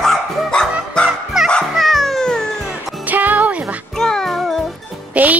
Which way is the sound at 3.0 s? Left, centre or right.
Right.